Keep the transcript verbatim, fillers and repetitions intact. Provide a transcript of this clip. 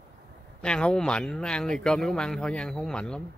Nó ăn không có mạnh, nó ăn thì cơm nó cũng ăn thôi nhưng ăn không mạnh lắm.